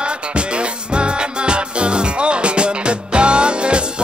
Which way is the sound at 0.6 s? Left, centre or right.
Right.